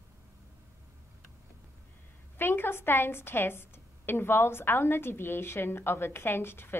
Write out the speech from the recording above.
Finkelstein's test involves ulnar deviation of a clenched fist.